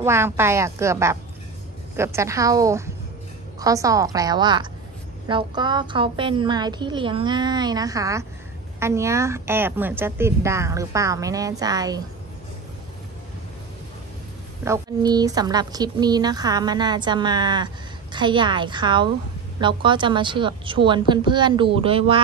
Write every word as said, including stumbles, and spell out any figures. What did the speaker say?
วางไปอ่ะเกือบแบบ เกือบจะเท่า ข้อศอกแล้วอ่ะ แล้วก็เขาเป็นไม้ที่เลี้ยงง่ายนะคะ อันนี้แอบเหมือนจะติดด่างหรือเปล่าไม่แน่ใจ แล้ววันนี้สำหรับคลิปนี้นะคะมะนาจะมาขยายเขาแล้วก็จะมาชวนเพื่อนๆดูด้วยว่า